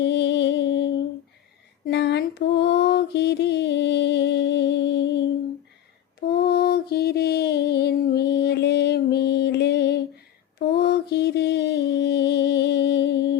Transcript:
நான் போகிறேன், போகிறேன், மேலே மேலே போகிறேன்.